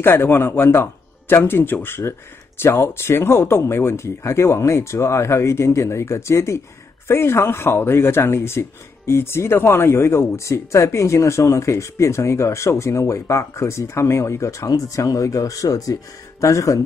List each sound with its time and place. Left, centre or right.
0.0 s speech: left